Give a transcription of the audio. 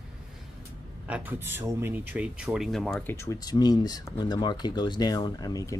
I put so many trades shorting the markets, which means when the market goes down, I'm making